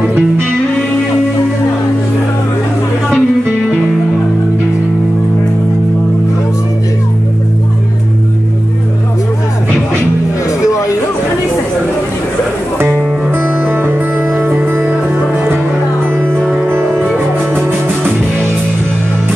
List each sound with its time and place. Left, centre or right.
3.1 s music: centre
13.3 s music: right
16.6 s music: right